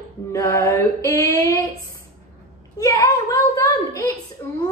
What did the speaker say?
No, it's... Yeah, well done. It's